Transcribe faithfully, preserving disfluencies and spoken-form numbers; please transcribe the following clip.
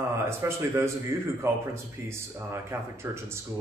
Uh, especially those of you who call Prince of Peace uh, Catholic Church and School.